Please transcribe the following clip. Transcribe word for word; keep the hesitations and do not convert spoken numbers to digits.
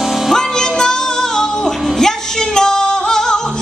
When you know, yes you know.